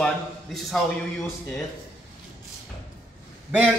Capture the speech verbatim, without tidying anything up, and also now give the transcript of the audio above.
This is how you use it. Very